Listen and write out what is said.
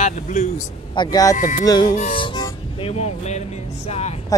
Got the blues. I got the blues. They won't let him inside. I